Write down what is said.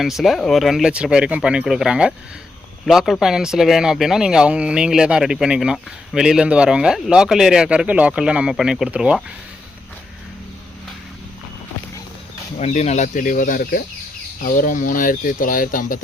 ஃபைனான்ஸில் ஒரு 2 லட்ச ரூபாய் வரைக்கும் பண்ணி கொடுக்குறாங்க. லோக்கல் ஃபைனான்ஸில் வேணும் அப்படின்னா நீங்களே தான் ரெடி பண்ணிக்கணும். வெளியிலேருந்து வரவங்க லோக்கல் ஏரியாக்காருக்கு லோக்கலில் நம்ம பண்ணி கொடுத்துருவோம். வண்டி நல்லா தெளிவாக தான் இருக்குது. அவரும் 3950.